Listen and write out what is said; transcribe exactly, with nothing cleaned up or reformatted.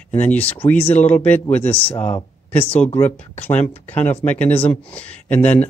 And then you squeeze it a little bit with this uh, pistol grip clamp kind of mechanism. And then